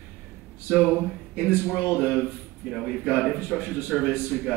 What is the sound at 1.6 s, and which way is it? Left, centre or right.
Speech, right.